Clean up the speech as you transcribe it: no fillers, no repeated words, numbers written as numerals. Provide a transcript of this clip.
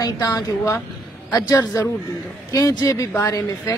سائين توهان کي اها اجر ضرور ڏيندو. ڪنهن جي به باري ۾ فيڪ.